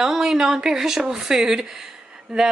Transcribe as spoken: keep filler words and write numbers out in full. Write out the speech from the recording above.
Only non-perishable food that